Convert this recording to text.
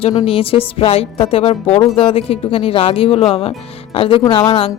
জন্য নিয়েছে স্প্রাইট, তাতে আবার বরফ দেওয়া দেখে একটুখানি রাগই হলো আমার। আর দেখুন আমার।